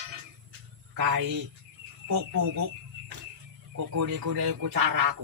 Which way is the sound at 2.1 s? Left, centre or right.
Right.